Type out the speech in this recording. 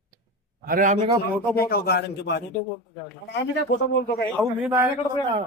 अरे, आम्ही काय खोटं बोलतो? गार्डन के बाजू. खोटं बोलतो का? आम्ही काय खोटं बोलतो काय? अहो, मी नाही.